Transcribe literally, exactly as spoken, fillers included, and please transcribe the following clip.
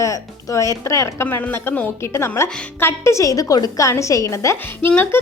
എത്ര ഇറക്കം വേണമെന്നൊക്കെ നോക്കിയിട്ട് നമ്മൾ കട്ട് ചെയ്ത് കൊടുക്കുകയാണ് ചെയ്യുന്നത്. നിങ്ങൾക്ക്.